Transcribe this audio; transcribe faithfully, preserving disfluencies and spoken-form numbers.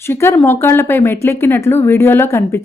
శిఖర్ మోకాళ్లపై మెట్లెక్కినట్లు వీడియోలో కనిపించింది.